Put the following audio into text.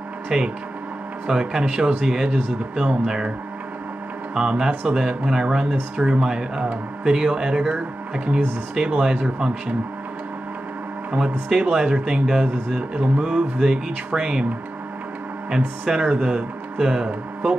Take. So it kind of shows the edges of the film there. That's so that when I run this through my video editor, I can use the stabilizer function. And what the stabilizer thing does is it'll move each frame and center the focal.